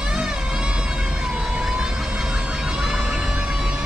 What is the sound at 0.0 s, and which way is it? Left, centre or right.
Vehicle, centre.